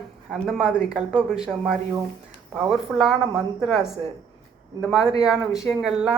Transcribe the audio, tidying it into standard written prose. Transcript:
அந்த மாதிரி கல்பவிருஷம் மாதிரியும் பவர்ஃபுல்லான மந்த்ராஸு இந்த மாதிரியான விஷயங்கள்லாம்.